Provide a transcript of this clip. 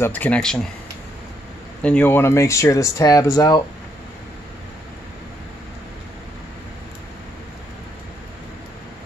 Up the connection. Then you'll want to make sure this tab is out.